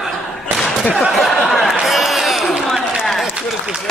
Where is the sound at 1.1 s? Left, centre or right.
Centre.